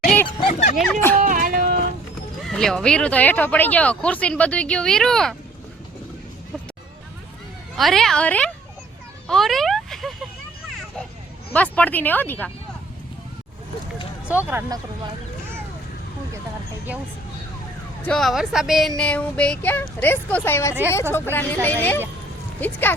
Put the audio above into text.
Hello, હાલો. લ્યો, વીરુ તો હેઠો પડી ગયો, ખુરશી ને બધું ગયું વીરુ. અરે અરે અરે, બસ પડતી ને હો દીકા. છોકરા નકરું મળે. શું કે તમારે કઈ કેવું છે? જો આ વર્ષાબેન ને હું બે ક્યાં રેસકોર્સ આવ્યા છીએ છોકરાને લઈને હિંચકા.